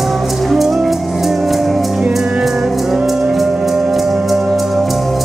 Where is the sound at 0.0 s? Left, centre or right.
Centre.